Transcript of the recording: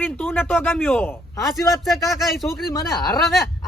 તું નતો ગમ્યો. હાચી વાત છે કાકા, એ છોકરી મને હરાવે.